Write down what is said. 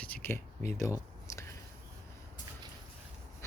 Тільки відео.